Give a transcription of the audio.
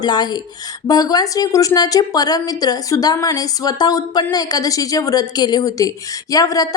आहे. भगवान श्रीकृष्णाचे परममित्र सुदामाने स्वतः उत्पन्न एकादशीचे व्रत केले होते. या व्रता.